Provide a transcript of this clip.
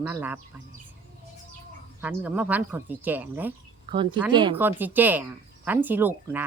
มาหลับบัดนี้ ฝันก็มาฝันค่อนสิแจ้งเด้ ค่อนสิแจ้ง ฝันค่อนสิแจ้ง ฝันสิลุกนะ